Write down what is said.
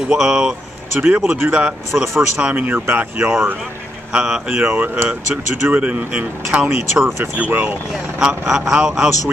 To be able to do that for the first time in your backyard, to do it in county turf, if you will, how sweet.